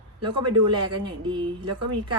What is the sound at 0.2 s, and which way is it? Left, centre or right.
Speech, centre.